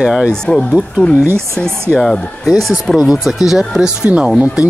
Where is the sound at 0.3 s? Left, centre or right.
Centre.